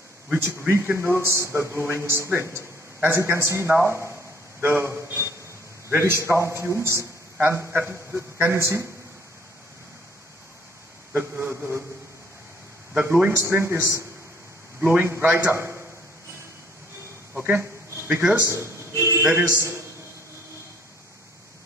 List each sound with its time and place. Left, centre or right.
0.4 s a man's voice: right
1.2 s a man's voice: right
11.1 s a man's voice: right
12.9 s a man's voice: right
13.5 s a man's voice: right
17.4 s a sound: right
18.4 s a man's voice: right